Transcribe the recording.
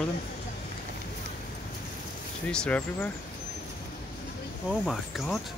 Them. Jeez, they're everywhere. Oh my god.